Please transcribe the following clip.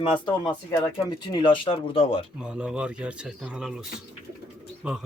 Kümeste olması gereken bütün ilaçlar burada var. Vallahi var, gerçekten helal olsun. Bakın.